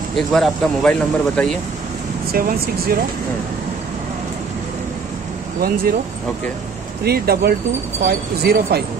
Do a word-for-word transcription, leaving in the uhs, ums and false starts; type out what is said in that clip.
एक बार आपका mobile number बताइए। Seven six zero one zero okay three double two five zero five.